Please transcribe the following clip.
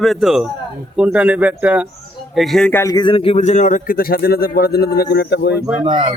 নেবে তো কোনটা নেবে একটা? এই সেদিন কালকে যেন কি বলছিলেন, অরক্ষিত স্বাধীনতা পরাধীনতা না কোন একটা বই? না।